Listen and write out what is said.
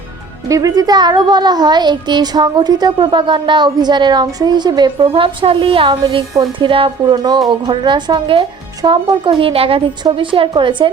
বিবৃতিতে আরও বলা হয়, একটি সংগঠিত প্রোপাগান্ডা অভিযানের অংশ হিসেবে প্রভাবশালী আওয়ামী লীগপন্থীরা পুরনো ও ঘটনার সঙ্গে সম্পর্কহীন একাধিক ছবি শেয়ার করেছেন।